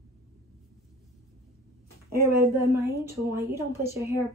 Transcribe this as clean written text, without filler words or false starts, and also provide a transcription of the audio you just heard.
Everybody be like, my angel, why you don't put your hair